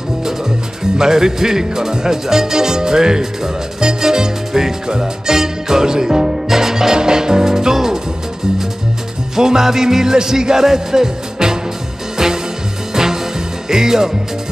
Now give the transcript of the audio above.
Ma eri piccola, eh già, piccola, piccola, così. Tu fumavi 1000 sigarette, io.